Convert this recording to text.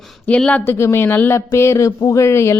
எல்லாத்துக்குமே நல்ல பேரு புகழ்.